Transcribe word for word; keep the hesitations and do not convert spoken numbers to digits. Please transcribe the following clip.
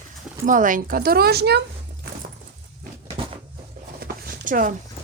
Маленька дорожня. Що?